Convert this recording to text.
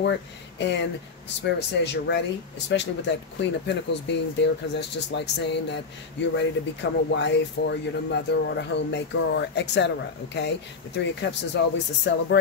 And Spirit says you're ready, especially with that Queen of Pentacles being there, because that's just like saying that you're ready to become a wife, or you're the mother or the homemaker, or etc. Okay? The Three of Cups is always a celebration.